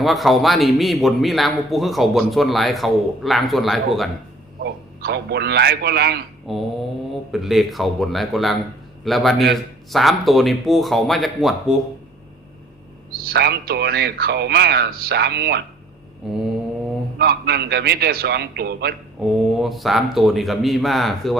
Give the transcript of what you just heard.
ว่าเข้ามานี่มีบนมีล่างบ่ปู่ คือเข้าบนส่วนหลาย เข้าล่างส่วนหลายกว่ากัน เข้าบนหลายกว่าล่าง โอ้ เป็นเลขเข้าบนหลายกว่าล่าง แล้วบัดนี้สามตัวนี่ปู่เข้ามาจักงวดปู่ สามตัวนี่เข้ามาสามงวด โอ้ นอกนั้นก็มีแต่สองตัวหมด โอ้ สามตัวนี่ก็มีมา คือว